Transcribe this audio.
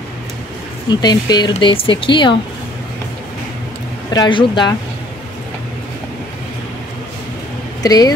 Um tempero desse aqui, ó, pra ajudar. R$